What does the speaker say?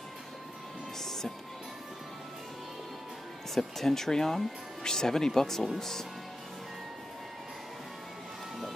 Septentrion for 70 bucks loose.